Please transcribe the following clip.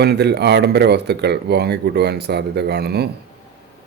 ഭവനത്തിൽ ആഡംബര വസ്തുക്കൾ വാങ്ങിക്കൂട്ടുവാൻ സാധ്യത കാണുന്നു.